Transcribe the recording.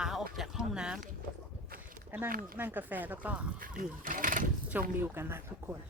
ออกจากห้องน้ำ ก็นั่งนั่งกาแฟแล้วก็ดื่ม ชมวิวกันนะทุกคน